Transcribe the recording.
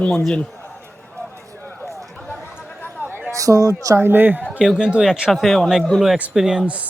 মঞ্জিল। So চাইলে কেউ কিন্তু একসাথে অনেকগুলো এক্সপিরিয়েন্স।